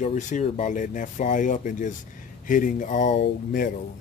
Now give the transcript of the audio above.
Your receiver by letting that fly up and just hitting all metal.